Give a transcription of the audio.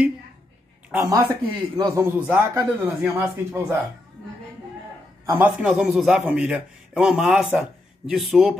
A massa que nós vamos usar, cadê, donazinha, a massa que a gente vai usar? A massa que nós vamos usar, família, é uma massa de sopa.